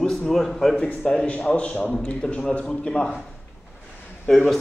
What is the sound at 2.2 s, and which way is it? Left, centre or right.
Speech, centre.